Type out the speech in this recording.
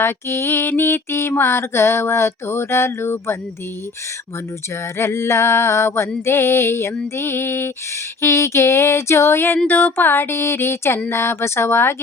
ಹಾಕಿ ನೀತಿ ಮಾರ್ಗವ ತೋರಲು ಬಂದಿ, ಮನುಜರೆಲ್ಲ ಒಂದೇ ಎಂದಿ. ಹೀಗೆ ಜೋ ಎಂದು ಪಾಡಿರಿ ಚನ್ನ ಬಸವಾಗೆ.